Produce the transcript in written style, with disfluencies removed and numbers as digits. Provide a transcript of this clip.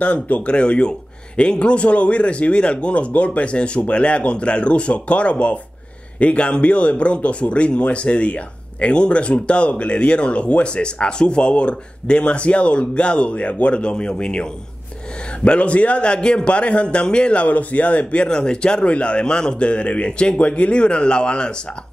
Tanto, creo yo. E incluso lo vi recibir algunos golpes en su pelea contra el ruso Korobov y cambió de pronto su ritmo ese día, en un resultado que le dieron los jueces a su favor demasiado holgado de acuerdo a mi opinión. Velocidad aquí emparejan también la velocidad de piernas de Charlo y la de manos de Derevyanchenko equilibran la balanza.